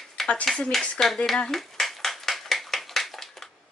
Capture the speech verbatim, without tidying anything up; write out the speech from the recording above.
अच्छे से मिक्स कर देना है।